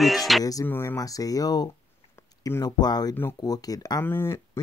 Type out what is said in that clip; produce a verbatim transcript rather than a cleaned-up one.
Show, you see me when I say, yo, him no power with no cokehead. I mean,